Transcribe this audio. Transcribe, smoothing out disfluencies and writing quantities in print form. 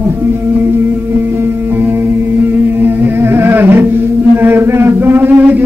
Lele.